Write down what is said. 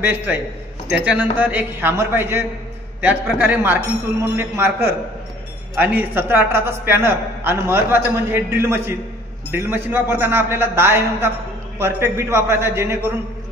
Best राहील. त्याच्यानंतर एक हॅमर पाहिजे, त्याचप्रकारे मार्किंग टूल म्हणून एक मार्कर आणि 17-18चा स्पॅनर आणि महत्त्वाचं म्हणजे हे drill machine. Drill machine वापरताना आपल्याला 10 mmचा परफेक्ट बीट वापरायचा, जेणेकरून.